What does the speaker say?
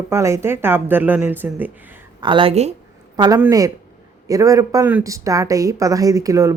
రూపాయలు అయితే టాప్ ధరలో నిలిచింది. అలాగే పలమనేర్ 20 రూపాయల నుండి స్టార్ట్ అయ్యి 15 కిలోల.